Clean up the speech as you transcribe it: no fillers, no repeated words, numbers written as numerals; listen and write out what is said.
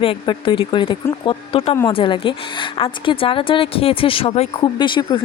একবার তৈরি করে দেখুন কতটা মজা লাগে। আজকে যারা যারা খেয়েছে সবাই খুব বেশি।